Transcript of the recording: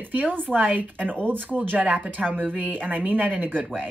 It feels like an old school Judd Apatow movie, and I mean that in a good way.